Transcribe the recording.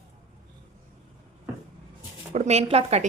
ఇప్పుడు main cloth cutting.